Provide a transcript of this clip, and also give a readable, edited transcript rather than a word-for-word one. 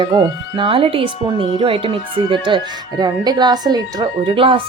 4 teaspoon നീരുമായിട്ട് mix ചെയ്തിട്ട് 2 glass litre 1 glass.